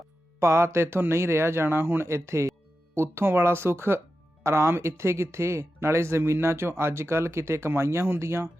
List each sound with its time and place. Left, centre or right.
0.3 s speech: right